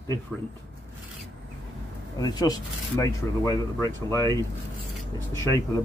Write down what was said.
Different. And it's just the nature of the way that the bricks are laid, it's the shape of the